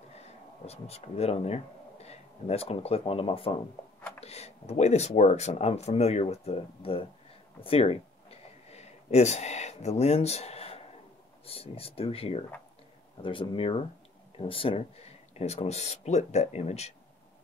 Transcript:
I'm going to screw that on there, and that's going to clip onto my phone. The way this works, and I'm familiar with the theory, is the lens sees through here. Now there's a mirror in the center, and it's going to split that image.